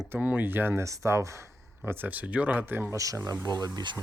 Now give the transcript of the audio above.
Тому я не став оце все дергати. Машина була більш.